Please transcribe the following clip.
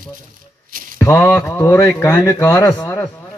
ٹھاکھ تورے کامہِ کارس۔